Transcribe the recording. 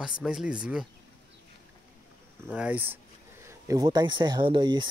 Mais lisinha. Mas eu vou estar encerrando aí esse.